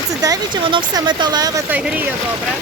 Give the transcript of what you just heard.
39, і воно все металеве та й гріє добре.